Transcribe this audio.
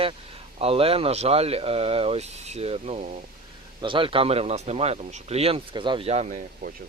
Але, на жаль, ось, ну, на жаль, камери в нас немає, тому що клієнт сказав: "Я не хочу".